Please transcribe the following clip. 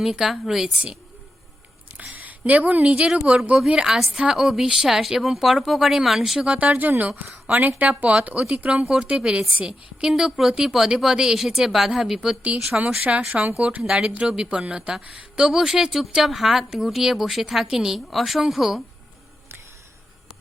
ভূমিকা রয়েছে। দেবুন নিজের উপর গভীর আস্থা ও বিশ্বাস এবং পরোপকারী মানসিকতার জন্য অনেকটা পথ অতিক্রম করতে পেরেছে। কিন্তু প্রতি পদে পদে এসেছে বাধা, বিপত্তি, সমস্যা, সংকট, দারিদ্র্য, বিপন্নতা। তবু সে চুপচাপ হাত গুটিয়ে বসে থাকেনি। অসংখ্য।